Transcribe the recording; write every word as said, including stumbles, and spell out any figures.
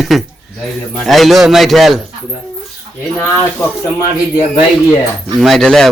আইলো মাইঠেল। এই না কষ্ট মাটি দিয়ে বাইরে। মাইঠেলে।